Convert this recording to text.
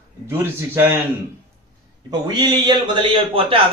Jurisdiction. இப்ப உயிலியல் முதலிய போற்ற.